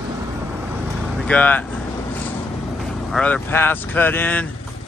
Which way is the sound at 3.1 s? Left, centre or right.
Centre.